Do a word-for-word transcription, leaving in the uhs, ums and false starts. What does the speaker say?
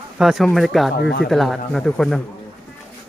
พาชมบรรยากาศอยู่ที่ตลาดเนาะทุกคนเนาะ